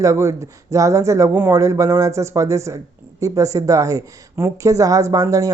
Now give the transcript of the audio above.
जहाजांचे लघु मॉडेल बनवण्याच्या स्पर्धेसाठी प्रसिद्ध आहे. मुख्य जहाजबांधणी.